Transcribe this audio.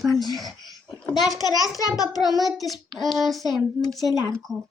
Дашка, раз треба промити з цим міцелярку.